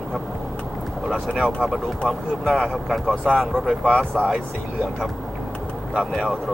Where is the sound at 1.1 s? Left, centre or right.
Centre.